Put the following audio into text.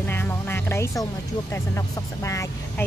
ណាមកណាក្តីសូមឲ្យជួបតែសំណុកសុខសប្បាយហើយ។